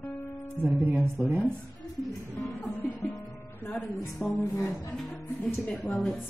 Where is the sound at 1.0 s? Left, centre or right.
Right.